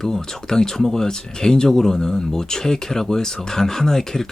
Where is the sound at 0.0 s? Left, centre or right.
Centre.